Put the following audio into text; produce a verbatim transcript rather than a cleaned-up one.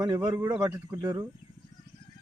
కానీ ఎవరు కూడా పట్టించుకుంటలేరు.